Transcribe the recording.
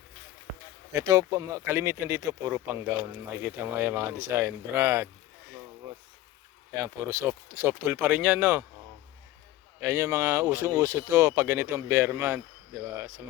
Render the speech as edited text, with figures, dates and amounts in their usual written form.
Ito, kalimitan dito, puro pang gown. Makikita mo yung mga design. Brad. Ayan, puro soft tool pa rin yan, no? Yan yung mga usong-uso to pag ganitong bare month, di ba? Sa